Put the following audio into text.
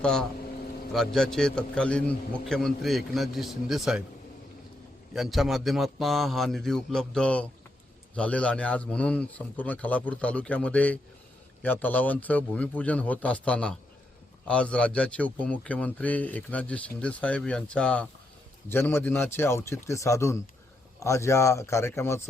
आता राज्याचे तत्कालीन मुख्यमंत्री एकनाथजी शिंदेसाहेब यांच्या माध्यमातून हा निधी उपलब्ध झालेला आणि आज म्हणून संपूर्ण खालापूर तालुक्यामध्ये या तलावांचं भूमिपूजन होत असताना आज राज्याचे उपमुख्यमंत्री एकनाथजी शिंदेसाहेब यांच्या जन्मदिनाचे औचित्य साधून आज या कार्यक्रमाचं.